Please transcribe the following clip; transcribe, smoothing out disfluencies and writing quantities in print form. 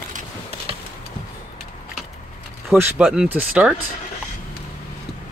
Push button to start.